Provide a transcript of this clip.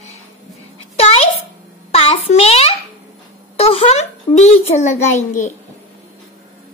Toys पास में है तो हम बीच लगाएंगे।